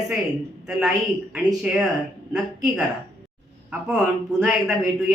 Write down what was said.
असेल तर लाईक आणि शेअर नक्की करा. आपण पुन्हा एकदा भेटूया.